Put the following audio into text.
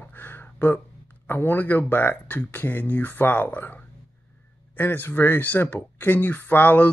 But I want to go back to can you follow? And it's very simple. Can you follow